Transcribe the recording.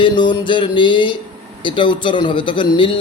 নুন জের নি, এটা উচ্চারণ হবে তখন।